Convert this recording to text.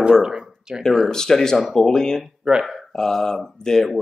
There were studies on bullying. Right. There